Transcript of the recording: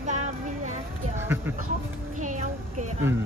Và Villa kiểu cocktail kìa. Ừ.